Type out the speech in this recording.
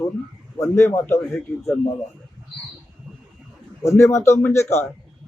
वंदे मातरम हे गीत जन्माला आलं. वंदे मातरम म्हणजे काय?